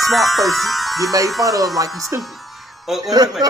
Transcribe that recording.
Smart person get made fun of like he's stupid. Oh, wait.